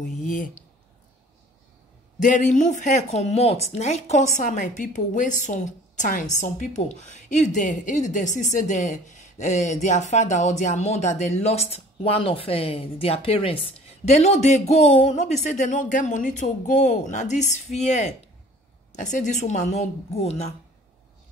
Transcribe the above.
Hear. Dem remove hair comot, na im cause am, my people, wey sometimes some people, if dem see say their father or their mother, dem lost one of their parents, dem no dey go. No be say dem no get money to go, na this fear. I say this woman no go now.